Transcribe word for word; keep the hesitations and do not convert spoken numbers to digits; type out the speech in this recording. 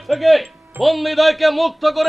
থেকে বন্দীদ্বয়কে মুক্ত করে।